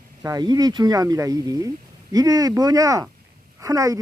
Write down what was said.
자, 1이 중요합니다. 1이. 1이 뭐냐? 하나 1이.